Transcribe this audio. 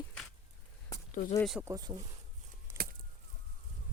તો જોઈ શકો છો.